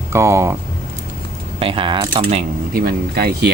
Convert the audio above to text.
ก็ ไปหาตำแหน่งที่มันใกล้เคียง